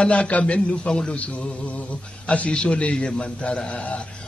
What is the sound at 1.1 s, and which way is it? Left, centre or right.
Music, left.